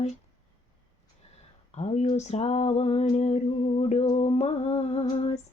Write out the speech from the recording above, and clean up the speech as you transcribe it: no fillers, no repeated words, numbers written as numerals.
આવ્યો શ્રાવણ રૂડો માસ.